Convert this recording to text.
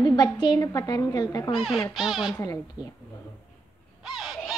अभी बच्चे हैं तो पता नहीं चलता कौन सा लड़का है कौन सा लड़की है।